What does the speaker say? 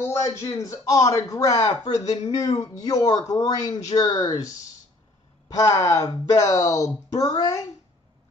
Legends autograph for the New York Rangers, Pavel Bure.